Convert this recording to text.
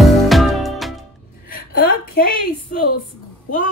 Okay, so squad.